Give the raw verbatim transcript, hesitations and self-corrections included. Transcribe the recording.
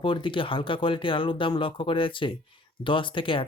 অপরদিকে হালকা কোয়ালিটির আলুর দাম লক্ষ্য করা যাচ্ছে দশ থেকে।